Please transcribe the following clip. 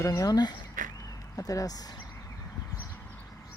Bronione. A teraz.